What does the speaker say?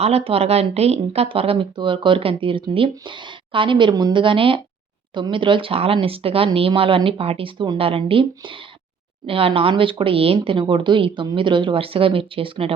త్వరగా అంటే ఇంకా త్వరగా మీకు కోరిక తీరుతుంది. కానీ మీరు ముందుగానే 9 రోజులు చాలా నిష్టగా నియమాలు అన్నీ పాటిస్తూ ఉండాలండి. నాన్ వెజ్ కూడా ఏం తినకూడదు ఈ 9 రోజులు వరుసగా మీరు చేసుకునేటప్పుడు.